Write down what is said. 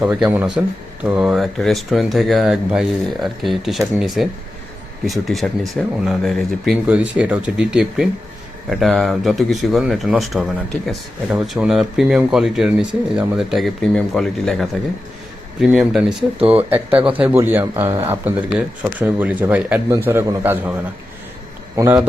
সবাই কেমন আছেন? তো একটা রেস্টুরেন্ট থেকে এক ভাই আর কি টি শার্ট নিছে, কিছু টি শার্ট নিছে, ওনাদের এই যে প্রিন্ট করে দিছি, এটা হচ্ছে ডিটিএফ প্রিন্ট। এটা যত কিছু করেন এটা নষ্ট হবে না, ঠিক আছে। এটা হচ্ছে ওনারা প্রিমিয়াম কোয়ালিটির নিছে, এই যে আমাদের ট্যাগে প্রিমিয়াম কোয়ালিটি লেখা থাকে, প্রিমিয়ামটা নিছে। তো একটা কথাই বলি আপনাদেরকে সবসময় বলি যে ভাই অ্যাডভান্স ছাড়া কোনো কাজ হবে না। ওনারা।